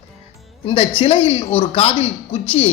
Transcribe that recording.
இந்த சிலையில் ஒரு காதில் குச்சியை